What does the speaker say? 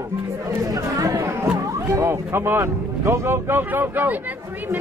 Oh, come on. Go, go, go, go, go.